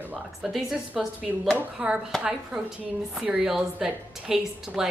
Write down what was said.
Box. But these are supposed to be low carb, high protein cereals that taste like